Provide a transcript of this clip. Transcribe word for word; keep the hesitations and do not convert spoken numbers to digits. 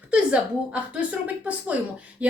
Хтось забув, а хтось робить по-своєму.